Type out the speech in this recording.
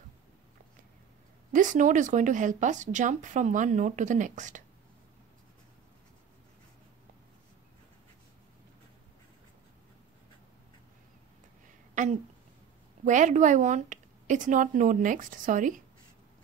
This node is going to help us jump from one node to the next. And where do I want, it's not node next, sorry.